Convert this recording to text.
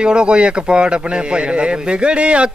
ओड़ो कोई इक पार्ट अपने भजन दा कोई। बिगड़िया।